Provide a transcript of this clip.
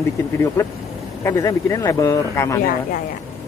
Bikin video klip kan biasanya bikinin label rekamannya. Iya.